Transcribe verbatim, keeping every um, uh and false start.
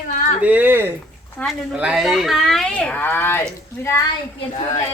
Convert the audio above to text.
มา ดูดิ มาเดี๋ยวหนู อะไร จะให้ ได้ ไม่ได้ เปลี่ยนชุดแล้ว